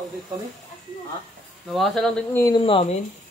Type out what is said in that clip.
Kami? Ha? Nawasa lang din iniinom namin.